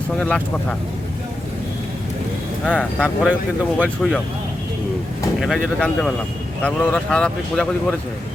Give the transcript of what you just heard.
সঙ্গে লাস্ট কথা। হ্যাঁ, তারপরে কিন্তু mobile switch off, এটা যেটা জানতে পারলাম। তারপরে ওরা সারা রাত্রি খোঁজাখুঁজি করেছে।